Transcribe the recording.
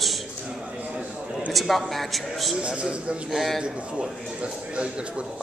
It's about matchups. This isn't done as well as it did before. That's what.